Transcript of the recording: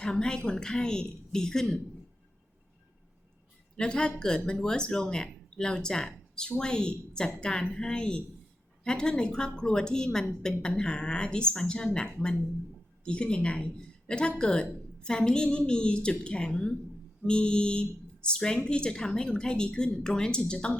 ทำให้คนไข้ดีขึ้น แล้วถ้าเกิดมัน worse ลงเนี่ยเราจะช่วยจัดการให้ pattern ในครอบครัวที่มันเป็นปัญหา dysfunction น่ะมันดีขึ้นยังไง แล้วถ้าเกิด family นี่มีจุดแข็งมี strength ที่จะทำให้คนไข้ดีขึ้น ตรงนั้นฉันจะต้อง